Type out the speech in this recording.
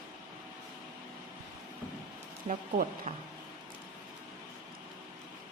แล้วกดค่ะ